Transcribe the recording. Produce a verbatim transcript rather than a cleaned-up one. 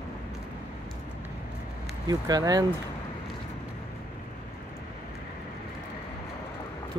You can end.